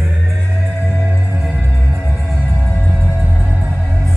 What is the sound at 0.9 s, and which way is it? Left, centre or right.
Music, centre.